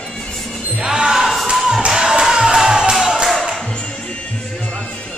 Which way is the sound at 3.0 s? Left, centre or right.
Centre.